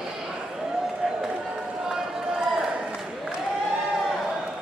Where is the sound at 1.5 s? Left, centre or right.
Centre.